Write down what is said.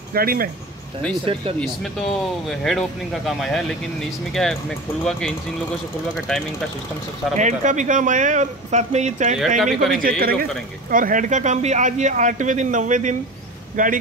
गाड़ी में? नहीं सर, इसमें तो हेड ओपनिंग का काम आया है, लेकिन इसमें क्या है, मैं खुलवा के इन लोगों से खुलवा के टाइमिंग का सिस्टम सब सारा हेड का भी काम आया है और साथ में ये टाइमिंग को भी चेक करेंगे। और हेड का काम भी आज ये 8वें दिन 9वें दिन गाड़ी।